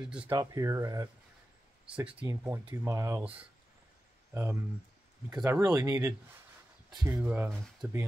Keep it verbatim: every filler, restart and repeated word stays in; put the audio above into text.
To stop here at sixteen point two miles um, because I really needed to uh, to be.